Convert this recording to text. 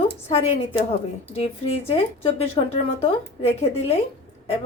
ছাড়িয়ে নিতে হবে। ডিপ ফ্রিজে 24 ঘন্টার মতো রেখে দিলেই।